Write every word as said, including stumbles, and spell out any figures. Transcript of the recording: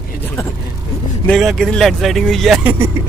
देखा कितनी लैंडस्लाइडिंग हुई है।